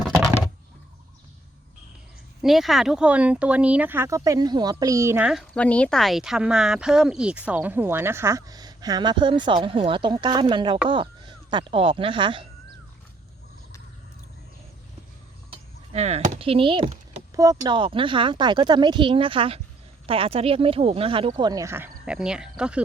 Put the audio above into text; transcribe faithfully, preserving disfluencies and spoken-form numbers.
นี่ค่ะทุกคนตัวนี้นะคะก็เป็นหัวปลีนะ วันนี้ต่ายทำมาเพิ่มอีกสองหัวนะคะ หามาเพิ่มสองหัวตรงก้านมันเราก็ตัดออกนะคะ อ่าทีนี้พวกดอกนะคะต่ายก็จะไม่ทิ้งนะคะ แต่อาจจะเรียกไม่ถูกนะคะ ทุกคนเนี่ยค่ะ แบบเนี้ยก็คือ